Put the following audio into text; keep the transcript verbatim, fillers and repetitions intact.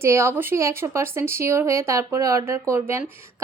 যে অবশ্যই একশো পার্সেন্ট শিওর হয়ে তারপরে অর্ডার করবেন।